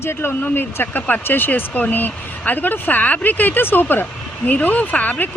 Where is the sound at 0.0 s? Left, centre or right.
Left.